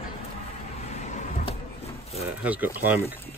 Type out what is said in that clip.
It has got climate